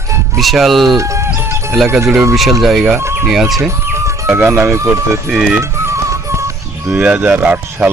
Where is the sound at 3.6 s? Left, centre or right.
Right.